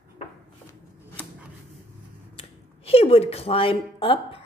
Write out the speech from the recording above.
He would climb up